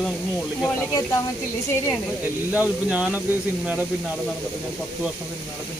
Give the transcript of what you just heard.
നമുക്ക് മുകളിലേക്ക് മുകളിലേക്ക് എത്താൻ പറ്റില്ല, ശരിയാണ്. എല്ലാവരും ഇപ്പൊ ഞാനൊക്കെ സിനിമയുടെ പിന്നാലെ നടന്നിട്ട് ഞാൻ 10 വർഷം സിനിമയുടെ.